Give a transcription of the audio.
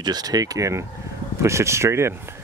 You just take and push it straight in.